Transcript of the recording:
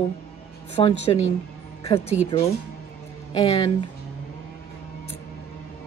Functioning cathedral, and.